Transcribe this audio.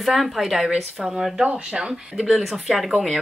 Vampire Diaries för några dagar sedan. Det blir liksom fjärde gången jag